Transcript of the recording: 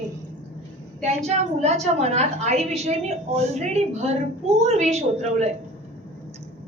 त्यांच्या मुलाच्या मनात आईविषयी मी ऑलरेडी भरपूर विष उतरवलंय.